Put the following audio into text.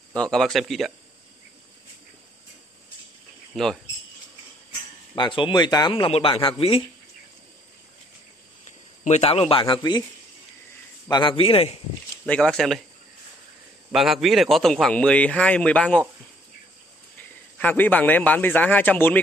Đó, các bác xem kỹ đấy ạ. Rồi. Bảng số 18 là một bảng hạc vĩ. 18 là một bảng hạc vĩ. Bảng hạc vĩ này, đây các bác xem đây. Bảng hạc vĩ này có tầm khoảng 12 13 ngọn. Hạc vĩ bảng này em bán với giá 240.